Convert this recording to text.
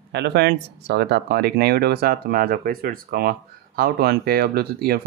Hello friends, स्वागत है आपका हमारे एक नई वीडियो के साथ। तो मैं आज आपको इस वीडियो सिखाऊंगा how to unpair your Bluetooth earphone.